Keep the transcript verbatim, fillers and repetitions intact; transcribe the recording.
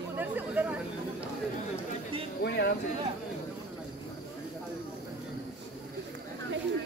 उधर से उधर। कोई नहीं, आराम से।